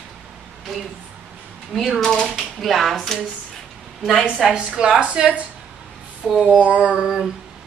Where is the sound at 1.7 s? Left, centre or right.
Centre.